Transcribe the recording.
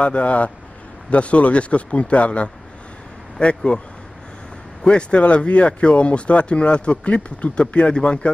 Da solo riesco a spuntarla. Ecco, questa era la via che ho mostrato in un altro clip, tutta piena di bancarelle.